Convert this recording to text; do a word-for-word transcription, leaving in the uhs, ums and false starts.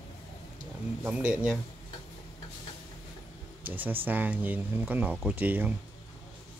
Đóng điện nha. Để xa xa nhìn xem có nổ cầu chì không.